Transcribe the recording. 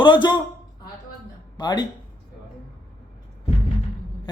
છો? હા, તો જ ને. બાડી.